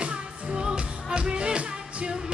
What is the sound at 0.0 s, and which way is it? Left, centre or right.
Music, right.